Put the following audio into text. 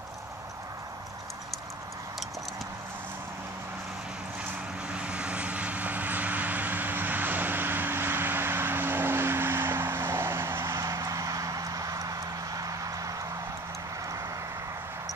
(no speech)